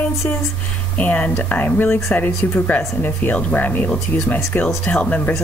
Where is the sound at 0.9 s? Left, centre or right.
Left.